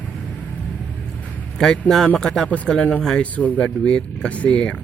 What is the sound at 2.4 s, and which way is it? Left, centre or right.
Speech, left.